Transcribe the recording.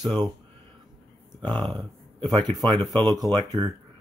So if I could find a fellow collector